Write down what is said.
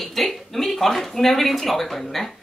Litri, non mi ricordo, 1,29 € quello, né?